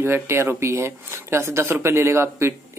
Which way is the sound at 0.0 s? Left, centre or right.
Right.